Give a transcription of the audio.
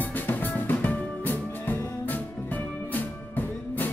You remember him when.